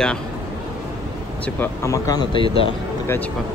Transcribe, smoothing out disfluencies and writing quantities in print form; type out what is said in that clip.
Типа, а makan это еда. Такая, типа,